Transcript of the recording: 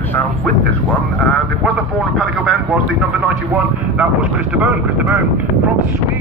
Sound with this one, and it was the form of Palico Bend, was the number 91. That was Christer Bone. Christer Bone from Sweden.